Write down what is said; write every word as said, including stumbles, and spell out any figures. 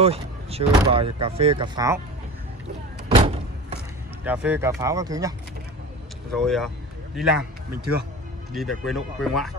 Chơi bài cà phê cà pháo, cà phê cà pháo các thứ nhá. Rồi đi làm bình thường, đi về quê nội quê ngoại.